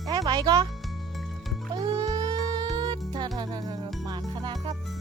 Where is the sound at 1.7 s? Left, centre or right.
Centre.